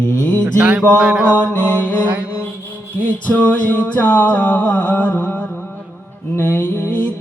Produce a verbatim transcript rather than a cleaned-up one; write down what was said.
জীবনে কিছুই চাওয়ার নেই।